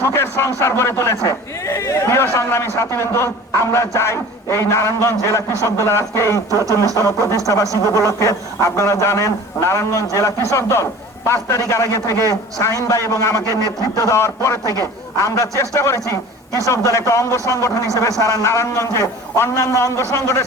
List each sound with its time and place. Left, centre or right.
0.0 s a man's voice: left